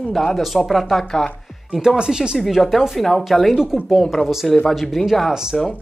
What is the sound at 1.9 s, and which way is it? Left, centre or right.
Speech, right.